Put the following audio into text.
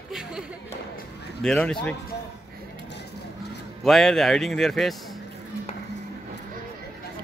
They don't speak. Why are they hiding their face?